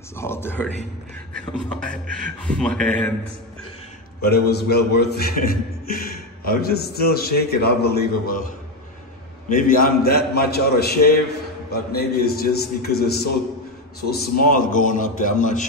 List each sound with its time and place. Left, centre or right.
0.1 s speech: centre
2.4 s speech: centre
4.2 s a man's voice: left
9.5 s a man's voice: left